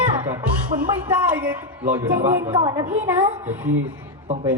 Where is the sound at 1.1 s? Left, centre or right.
Centre.